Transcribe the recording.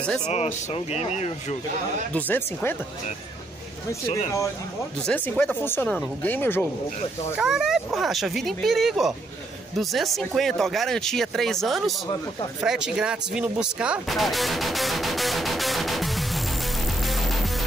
Só o game e o jogo. 250? É. Funcionando. 250 funcionando, o game e o jogo. Caralho, borracha, vida em perigo, ó. 250, ó, garantia 3 anos, frete grátis vindo buscar.